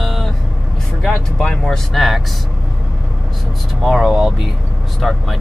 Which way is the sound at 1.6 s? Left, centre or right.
Centre.